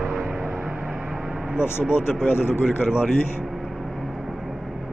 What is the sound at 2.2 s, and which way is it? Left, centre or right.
A man's voice, left.